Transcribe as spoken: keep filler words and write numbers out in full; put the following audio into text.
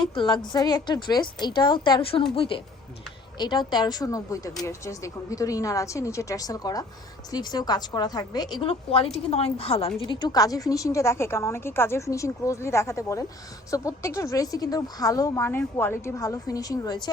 Luxury একটা dress, এটাও তেরোশো নব্বইতে, এটাও তেরোশো নব্বইতে ভিউয়ার্স। জাস্ট দেখুন, ভিতরে ইনার আছে, নিচে ট্যাসেল করা, স্লিভসেও কাজ করা থাকবে। এগুলো কোয়ালিটি কিন্তু অনেক ভালো। আমি যদি একটু কাজের ফিনিশিংটা দেখাই, কারণ অনেকেই কাজের ফিনিশিং ক্লোজলি দেখাতে বলেন। সো প্রত্যেকটা ড্রেসই কিন্তু ভালো মানের কোয়ালিটি, ভালো ফিনিশিং রয়েছে।